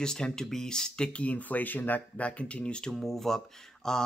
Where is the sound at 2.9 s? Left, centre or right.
Centre.